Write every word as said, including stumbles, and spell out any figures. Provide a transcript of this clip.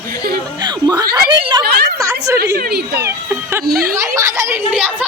Mother in law মানে শাশুড়ি। Mother India.